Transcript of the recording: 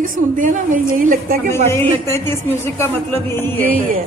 सुनते हैं ना, हमें यही लगता है कि यही लगता है कि इस म्यूजिक का मतलब यही है।